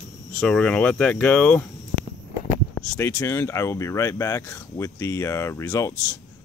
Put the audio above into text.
So we're gonna let that go. Stay tuned. I will be right back with the results.